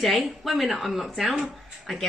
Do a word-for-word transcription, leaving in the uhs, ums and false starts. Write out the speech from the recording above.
Day, when we're not on lockdown, I get